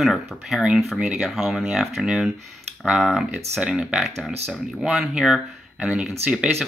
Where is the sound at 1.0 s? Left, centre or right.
Centre.